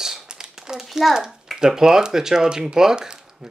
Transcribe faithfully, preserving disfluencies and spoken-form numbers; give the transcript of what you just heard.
The plug. The plug, the charging plug.